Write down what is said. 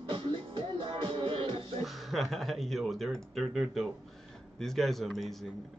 Yo, they're dope. These guys are amazing.